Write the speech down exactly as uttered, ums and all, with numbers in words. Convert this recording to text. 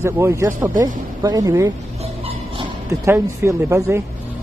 It was yesterday, but anyway, the town's fairly busy.